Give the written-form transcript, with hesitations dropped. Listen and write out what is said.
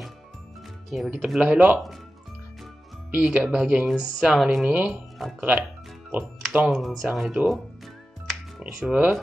Okey, bagi kita belah elok. Pi kat bahagian insang dia ni, hang kerat, potong insang dia tu. Make sure.